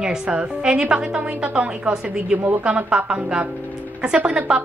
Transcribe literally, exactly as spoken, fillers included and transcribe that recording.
Yourself. And ipakita mo yung totoong ikaw sa video mo, huwag kang magpapanggap. Kasi pag nagpapanggap